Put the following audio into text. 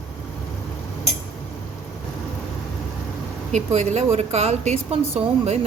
இப்போ இதில் ஒரு 1/4 டீஸ்பூன் சோம்பு இந்த